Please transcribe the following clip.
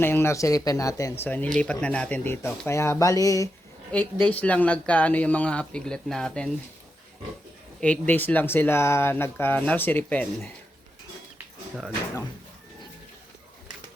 Na yung nursery pen natin. So nilipat na natin dito. Kaya bali 8 days lang nagkaano yung mga piglet natin. 8 days lang sila nagka nursery pen. So ano.